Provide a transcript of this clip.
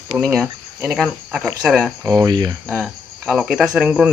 Pruning ya. Ini kan agak besar ya. Oh iya. Nah, kalau kita sering pruning.